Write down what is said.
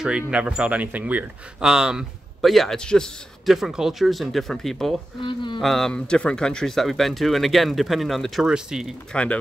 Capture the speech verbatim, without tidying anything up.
Never felt anything weird. Um, but yeah, it's just different cultures and different people, Mm-hmm. um, different countries that we've been to. And again, depending on the touristy kind of.